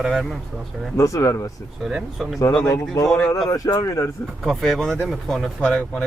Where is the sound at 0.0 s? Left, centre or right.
Centre.